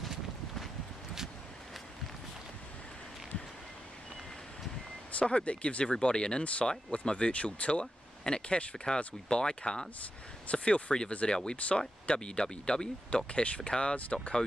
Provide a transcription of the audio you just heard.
So I hope that gives everybody an insight with my virtual tour. And at Cash for Cars we buy cars, so feel free to visit our website www.cashforcars.co.nz.